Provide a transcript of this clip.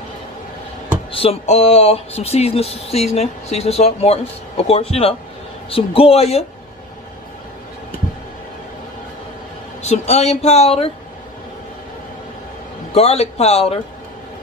Some seasoning salt, Morton's, of course, you know. Some Goya. Some onion powder, garlic powder.